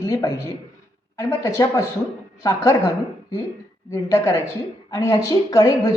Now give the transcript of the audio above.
पाहिजे आणि मग त्याच्यापासून साखर घालून ही धिंड करायची आणि ह्याची कणिक.